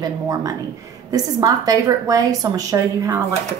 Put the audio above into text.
more money. This is my favorite way, so I'm gonna show you how I like to